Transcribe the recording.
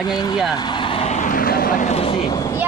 Yang iya. Sampahnya bersih. Iya.